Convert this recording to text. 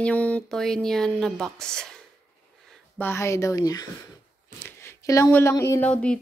Yung toy niya na box. Bahay daw niya. Kailang walang ilaw dito.